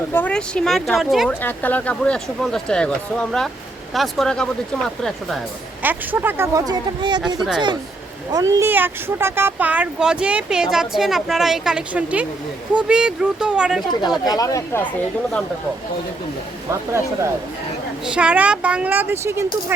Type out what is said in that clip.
বহরের সীমার জর্জেট। কাপড় এক কালার কাপড় 150 টাকা গজ। তো আমরা কাজ করা কাপড় দিচ্ছি মাত্র 100 টাকা গজ। 100 টাকা গজে এটা ভাইয়া দিয়ে 100 টাকা। দিচ্ছেন। অনলি 100 টাকা পার গজে পেয়ে যাচ্ছেন আপনারা এই কালেকশনটি। খুবই দ্রুত অর্ডার করতে হবে। কালার একটা আছে, এই জন্য দামটা কম, মাত্র 100 টাকা গজ। সারা বাংলাদেশে কিন্তু।